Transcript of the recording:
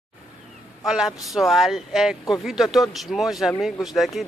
Olá pessoal, convido a todos os meus amigos daqui.